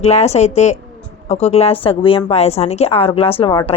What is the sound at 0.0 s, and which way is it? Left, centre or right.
Speech, left.